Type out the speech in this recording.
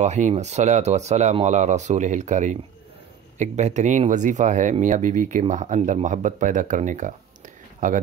रहीम अस्सलातु वस्सलामु अला रसूलिहिल करीम। एक बेहतरीन वजीफ़ा है मियाँ बीवी के अंदर मोहब्बत पैदा करने का। अगर।